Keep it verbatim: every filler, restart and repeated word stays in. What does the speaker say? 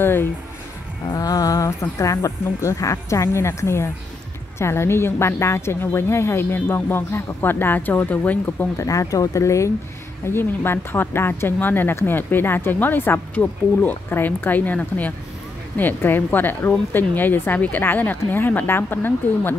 យអឺសង្ក្រានវត្តភ្នំគឺថាអត់ចាញ់ទេណាគ្នា។ ចា ឥឡូវនេះយើងបានដើរចេញមកវិញហើយ ហើយមានបងបងខ្លះក៏គាត់ដើរចូលទៅវិញ កំពុងតែដើរចូលទៅលេងហើយ យើងខ្ញុំបានថតដើរចេញមកអ្នកគ្នា។ ពេលដើរចេញមកនេះ ស្រាប់ជួបពូលក់ក្រែមកៃអ្នកគ្នា។ នេះក្រែមគាត់រួមទិញញ៉ៃ ដោយសារវាក្តៅណាគ្នា ហើយមួយដើមប៉ុណ្ណឹងគឺមួយ